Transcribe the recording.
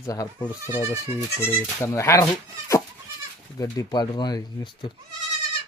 झाड पडूस तर शेळी पुढे येत करणार. हार हो. गड्डी पाडून नुसतं.